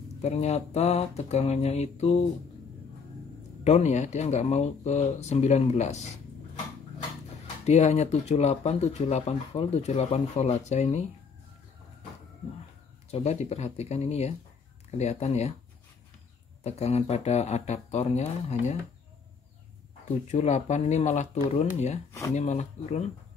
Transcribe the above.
Ternyata tegangannya itu down ya, dia nggak mau ke 19, dia hanya 78, 78 volt, 78 volt aja ini. Nah, coba diperhatikan ini ya, kelihatan ya, tegangan pada adaptornya hanya 78, ini malah turun ya, ini malah turun.